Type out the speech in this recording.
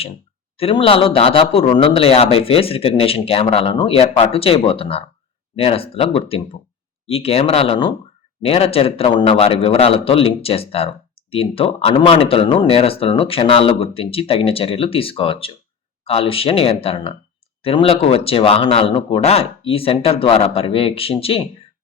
తిరుమలలో దాదాపు 250 face recognition కెమెరాలను ఏర్పాటు చేయబోతున్నారు. నేరస్తుల గుర్తింపు. ఈ కెమెరాలను నేర చరిత్ర ఉన్న వారి వివరాలతో లింక్ చేస్తారు. దీంతో అనుమానితులను, నేరస్తులను క్షణాల్లో గుర్తించి తగిన చర్యలు తీసుకోవచ్చు. కాలుష్య నియంత్రణ. తిరుమలకు వచ్చే వాహనాలను కూడా ఈ సెంటర్ ద్వారా పర్యవేక్షించి.